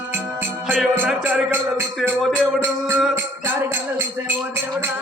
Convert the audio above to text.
అయ్యో నా చారి కళ్ళ చూసే ఓ దేవుడు. చారి కళ్ళ చూసే ఓ దేవుడా.